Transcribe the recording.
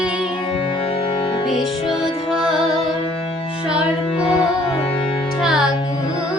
বিষধর সর্প ঠাকুর।